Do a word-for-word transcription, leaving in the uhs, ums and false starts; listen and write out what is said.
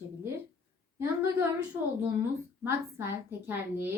Yanında görmüş olduğunuz Maxwell tekerleği.